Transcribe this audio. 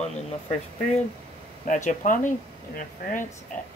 In the first period. Mangiapane, interference.